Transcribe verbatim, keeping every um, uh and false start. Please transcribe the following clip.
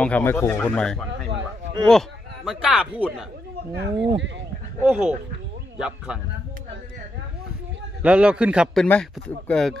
องขับไมโครคนใหม่ ให้มันว่ะ โอ้ มันกล้าพูดน่ะ โอ้ โอ้โห ยับคลัง แล้วเราขึ้นขับเป็นไหมเอ่อ